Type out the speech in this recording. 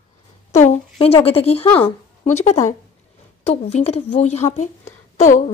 तो वेंजाओ कहते कि हाँ मुझे पता है। तो विंग कहते वो यहाँ पे। तो।